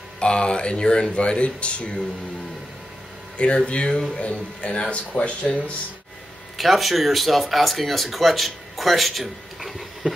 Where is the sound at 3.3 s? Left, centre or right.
Left.